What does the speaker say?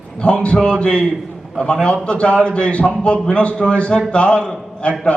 ধ্বংস, যেই মানে অত্যাচার, যেই সম্পদ বিনষ্ট হয়েছে, তার একটা।